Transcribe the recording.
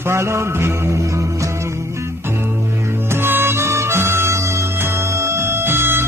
Follow me.